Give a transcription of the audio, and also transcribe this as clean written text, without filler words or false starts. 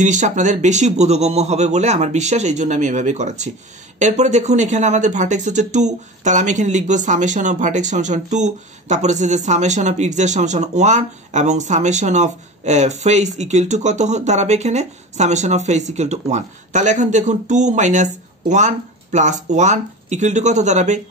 জিনিসটা আপনাদের বেশি বোধগম্য হবে বলে আমার বিশ্বাস, এই জন্য আমি এভাবে করাচ্ছি। এরপরে দেখুন এখানে আমাদের ভার্টেক্স হচ্ছে 2, তাহলে আমি এখানে লিখবো summation of vertex সমান 2, তারপরে হচ্ছে যে summation of ইটসের সমান 1 এবং summation of face equal to কত দাঁড়াবে এখানে, summation of face equal to 1। তাহলে এখন দেখুন 2 minus 1 plus 1 equal to কত দাঁড়াবে?